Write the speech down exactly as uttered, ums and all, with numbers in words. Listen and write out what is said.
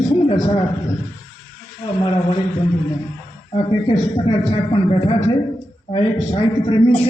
શું દશા હતી? મારા વડીલ બંધુને, આ કે કે પટેલ સાહેબ પણ બેઠા છે. આ એક સાહિત્ય પ્રેમી છે.